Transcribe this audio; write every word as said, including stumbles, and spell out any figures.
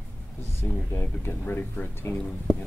This is senior day, but getting ready for a team, you